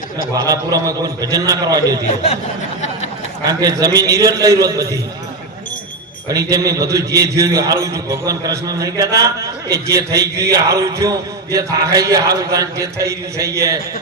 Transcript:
વાલાપુરામાં કોઈ ભજન ના કરવા દેતી, કારણ કે જમીન ઈરોજ લઈ રોજ બધી. ઘણી ટાઈમે બધું જે થયું એ સારું થયું. ભગવાન કૃષ્ણ નહીં કહેતા કે જે થઈ ગયું એ સારું થયું, જે થાય એ સારું થાય, જે થઈ રહ્યું થઈ જાય.